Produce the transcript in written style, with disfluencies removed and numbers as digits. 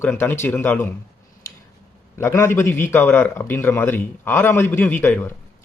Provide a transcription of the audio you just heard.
சுக்கிரன் தனிச்சு இருந்தாலும் லக்னாதிபதி வீக் ஆகிறார் அப்படின்ற மாதிரி ஆறாம் அதிபதியும் வீக் ஆயிடுவார்.